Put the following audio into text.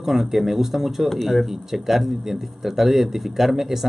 Con el que me gusta mucho y checar, tratar de identificarme es